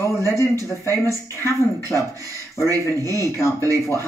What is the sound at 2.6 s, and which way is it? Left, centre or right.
Speech, right.